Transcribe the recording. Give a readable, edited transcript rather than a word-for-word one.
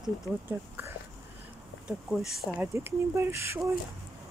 Тут вот такой садик небольшой.